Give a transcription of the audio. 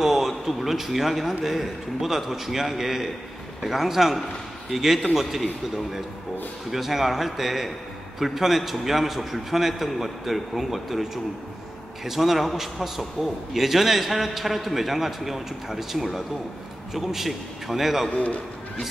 것도 물론 중요하긴 한데 돈보다 더 중요한 게 내가 항상 얘기했던 것들이 있거든. 내가 뭐 급여 생활 할 때 정비하면서 불편했던 것들, 그런 것들을 좀 개선을 하고 싶었었고, 예전에 차렸던 매장 같은 경우는 좀 다를지 몰라도 조금씩 변해가고.